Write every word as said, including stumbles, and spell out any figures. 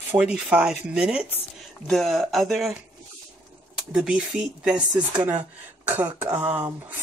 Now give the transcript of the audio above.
forty-five minutes. The other, the beef feet, this is gonna cook um,